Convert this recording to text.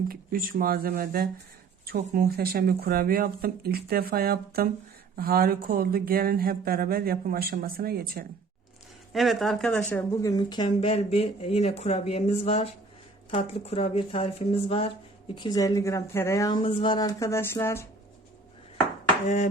3 malzemede çok muhteşem bir kurabiye yaptım. İlk defa yaptım. Harika oldu. Gelin hep beraber yapım aşamasına geçelim. Evet arkadaşlar, bugün mükemmel bir yine kurabiyemiz var. Tatlı kurabiye tarifimiz var. 250 gram tereyağımız var arkadaşlar.